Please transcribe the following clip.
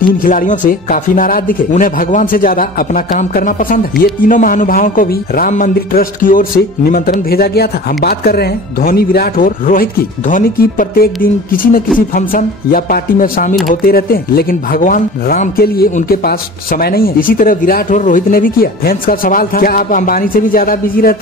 तीन खिलाड़ियों से काफी नाराज दिखे। उन्हें भगवान से ज्यादा अपना काम करना पसंद है। ये तीनों महानुभावों को भी राम मंदिर ट्रस्ट की ओर से निमंत्रण भेजा गया था। हम बात कर रहे हैं धोनी, विराट और रोहित की। धोनी की प्रत्येक दिन किसी न किसी फंक्शन या पार्टी में शामिल होते रहते हैं, लेकिन भगवान राम के लिए उनके पास समय नहीं है। इसी तरह विराट और रोहित ने भी किया। फैंस का सवाल था, क्या आप अंबानी से भी ज्यादा बिजी रहते?